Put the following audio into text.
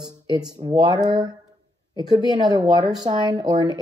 It's water. It could be another water sign or an